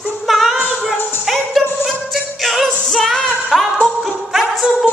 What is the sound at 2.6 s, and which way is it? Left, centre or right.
Music, centre.